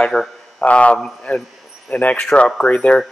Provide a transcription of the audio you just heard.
An extra upgrade there.